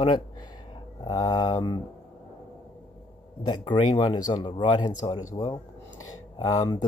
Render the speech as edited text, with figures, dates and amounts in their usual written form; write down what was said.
On it. That green one is on the right hand side as well. The